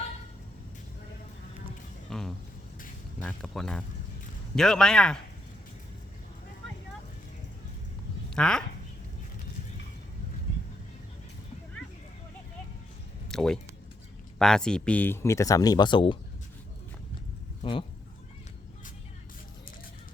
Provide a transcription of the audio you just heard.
หนักกะพอหนัก เยอะไหมอ่ะ ฮะ โอ้ย ปลา 4 ปี มีแต่ส่ำนี้บ่สู